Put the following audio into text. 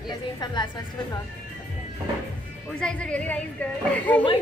From last festival vlog. Urja is a really nice girl. Oh my.